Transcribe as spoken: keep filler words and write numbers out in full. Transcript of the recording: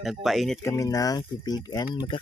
Nagpainit kami ng tubig and magka